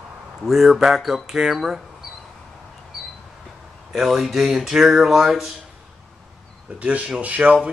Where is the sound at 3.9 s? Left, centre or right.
Centre.